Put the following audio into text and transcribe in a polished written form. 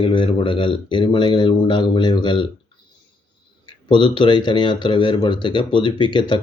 வேறுபாடுகள், எரிமலைகளில் உண்டாகும் விளைவுகள், பொதுத்துறை தனியார் துறை வேறுபடுத்துக, புதுப்பிக்கத்தக்க.